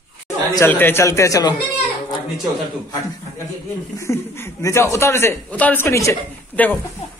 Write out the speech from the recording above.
चलते चलते चलो। नीचे उतर तू, हट। नीचे उतार इसे, उतार इसको नीचे। देखो।